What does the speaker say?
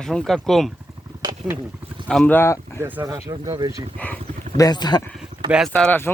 আশঙ্কা কম, আমরা বেচার আশঙ্কা বেশি। বেচার আশঙ্কা।